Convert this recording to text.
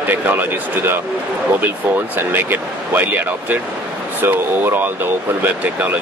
Technologies to the mobile phones and make it widely adopted. So overall, the open web technology.